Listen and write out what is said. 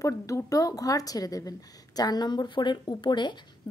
দুটো ঘর ছেড়ে দেবেন। 4 নম্বর ফোড়ের উপরে।